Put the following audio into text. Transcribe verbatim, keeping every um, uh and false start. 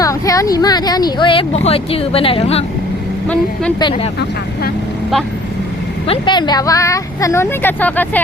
น้องแถวนี้มาแถวนี้โอ้ยบ่ค่อยจือไปไหนหรอกเนาะ มันมันเป็นแบบ เอาค่ะ ปะ มันเป็นแบบว่าถนนมันกระชอกกระแช